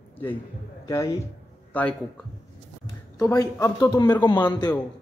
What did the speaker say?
यही क्या है ये ताइकुक। तो भाई अब तो तुम मेरे को मानते हो।